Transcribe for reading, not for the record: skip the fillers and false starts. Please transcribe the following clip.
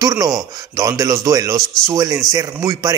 Turno donde los duelos suelen ser muy parejos.